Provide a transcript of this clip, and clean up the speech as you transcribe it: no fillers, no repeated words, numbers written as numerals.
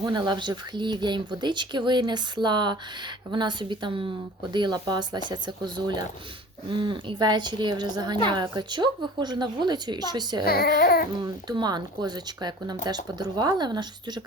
Гонила вже в хлів, я їм водички винесла, вона собі там ходила, паслася, це козуля. І ввечері я вже заганяю качок, виходжу на вулицю і щось туман, козочка, яку нам теж подарували, вона щось дуже.